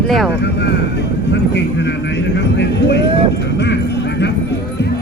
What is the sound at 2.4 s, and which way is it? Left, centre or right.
Vehicle, left.